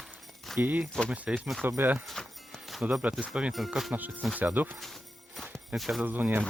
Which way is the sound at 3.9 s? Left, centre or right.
Right.